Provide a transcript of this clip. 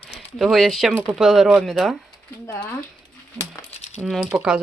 Того я ще ми купили Ромі, да? Да. Ну, показуй.